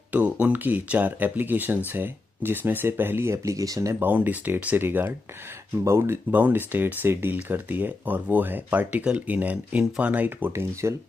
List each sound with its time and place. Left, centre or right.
0.1 s speech: right
4.0 s speech: right
6.3 s speech: right
10.5 s speech: right